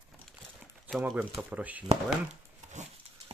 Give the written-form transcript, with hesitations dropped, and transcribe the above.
Co mogłem, to porozcinałem.